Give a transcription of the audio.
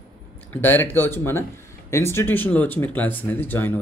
డైరెక్ట్గా వచ్చి మన ఇన్స్టిట్యూషన్లో వచ్చి మీరు క్లాసెస్ అనేది జాయిన్.